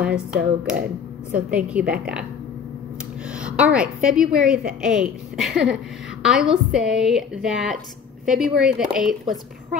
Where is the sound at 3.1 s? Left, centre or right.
Centre.